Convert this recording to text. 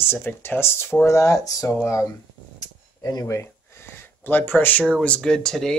Specific tests for that. So anyway, blood pressure was good today.